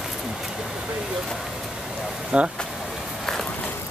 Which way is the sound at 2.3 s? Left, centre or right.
Centre.